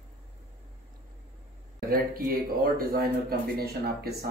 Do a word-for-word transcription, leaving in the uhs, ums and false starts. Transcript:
Red की एक और डिजाइन और कॉम्बिनेशन आपके सामने।